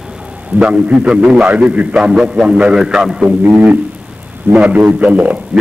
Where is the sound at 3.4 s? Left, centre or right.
Right.